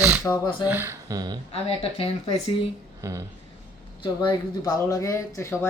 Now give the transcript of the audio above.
সব আছে। আমি একটা ফ্যান পাইছি। সবাই যদি ভালো লাগে তো সবাই।